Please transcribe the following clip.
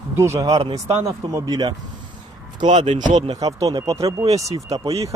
Дуже гарний стан автомобіля. Вкладень жодних авто не потребує, сів та поїхав.